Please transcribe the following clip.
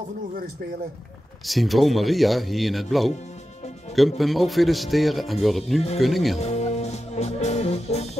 Zien vrouw Maria, hie in 't blauw, kump häöm ouch felicitere en weurt opnuuj keuningin.